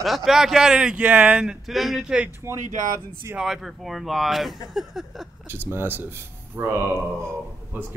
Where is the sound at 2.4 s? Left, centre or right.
Right.